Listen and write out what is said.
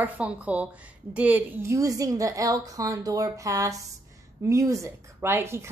Garfunkel did using the El Condor Pasa music, right? He